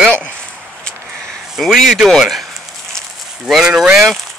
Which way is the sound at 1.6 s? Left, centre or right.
Centre.